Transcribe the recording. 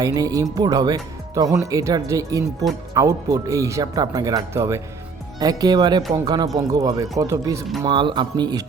লাইনে ইম্পোর্ট হবে, তখন এটার যে ইনপুট আউটপুট এই হিসাবটা আপনাকে রাখতে হবে একেবারে পুঙ্খানুপুঙ্খভাবে, কত পিস মাল আপনি।